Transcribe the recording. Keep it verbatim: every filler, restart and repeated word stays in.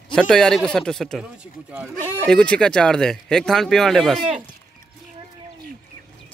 सटो यार, को सटो सटो, एक छिका चार दे, एक थान पीवांडे बस।